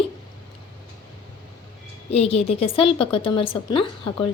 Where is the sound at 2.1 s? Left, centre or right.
Left.